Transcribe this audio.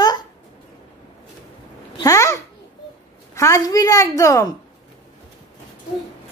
হ্যাঁ, হাসবি না একদম।